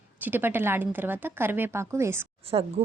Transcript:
చిటపటలాడిన తర్వాత కరివేపాకు వేసుకో. సగ్గు.